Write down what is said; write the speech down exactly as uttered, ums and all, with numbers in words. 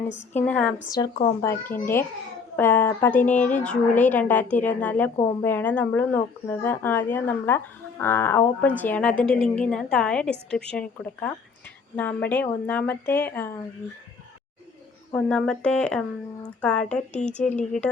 ഇന്ന് ഹാംസ്റ്റർ കോമ്പാറ്റിന്റെ പതിനേഴ് ജൂലൈ രണ്ടായിരത്തി ഇരുപത്തിനാലിലെ കോംബോയാണ് നമ്മൾ നോക്കുന്നത്. ആദ്യം നമ്മൾ ഓപ്പൺ ചെയ്യണം. അതിന്റെ ലിങ്ക് ഞാൻ താഴെ ഡിസ്ക്രിപ്ഷനിൽ കൊടുക്കാം. നമ്മുടെ ഒന്നാമത്തെ ഒന്നാമത്തെ card T J leader.